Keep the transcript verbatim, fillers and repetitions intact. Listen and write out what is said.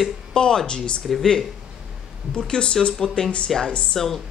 Pode escrever porque os seus potenciais são